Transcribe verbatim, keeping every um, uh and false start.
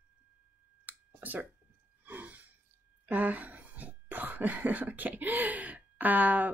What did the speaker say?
Sorry. Uh, okay. Uh,